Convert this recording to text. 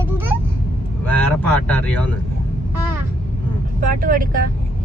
വേറെ പാട്ട് അറിയോന്ന്? പാട്ട് പാടിക്ക.